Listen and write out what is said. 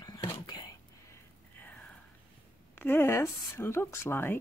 Okay. This looks like